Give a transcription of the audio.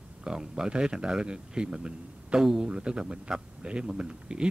Còn bởi thế thành ra khi mà mình tu là tức là mình tập để mà mình cái ý.